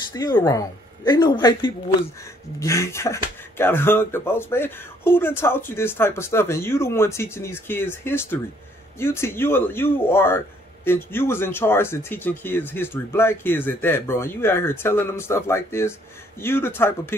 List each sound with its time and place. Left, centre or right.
0.1 s speech: centre